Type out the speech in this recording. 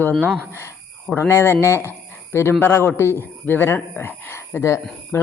വന്നു. ഉടനെ തന്നെ പെരുമ്പറ കൊട്ടി ഇത്.